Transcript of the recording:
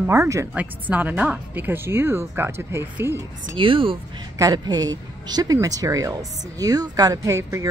Margin, like it's not enough because you've got to pay fees. You've got to pay shipping materials. You've got to pay for your